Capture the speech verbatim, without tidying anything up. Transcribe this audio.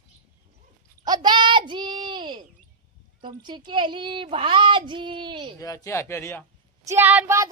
अ दाजी, तुमची केली भाजी. या चहा प्याली या. चान.